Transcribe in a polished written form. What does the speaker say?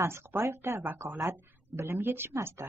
Tansiqboevda vakolat, bilim yetishmasdi.